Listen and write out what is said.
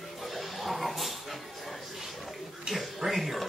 Get it. Bring it here.